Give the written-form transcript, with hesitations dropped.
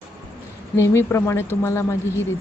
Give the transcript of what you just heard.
नेहमीप्रमाणे तुम्हाला माझी ही रेसिपी.